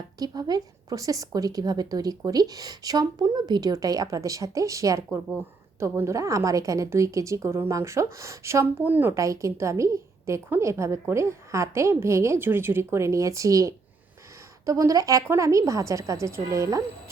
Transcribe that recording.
কিভাবে প্রসেস করি, কিভাবে তৈরি করি, সম্পূর্ণ ভিডিওটাই আপনাদের সাথে শেয়ার করব। তো বন্ধুরা, আমার এখানে 2 কেজি গরুর মাংস সম্পূর্ণটাই কিন্তু আমি দেখুন এভাবে করে হাতে ভেঙে ঝুড়ি ঝুড়ি করে নিয়েছি। তো বন্ধুরা, এখন আমি ভাজার কাজে চলে এলাম।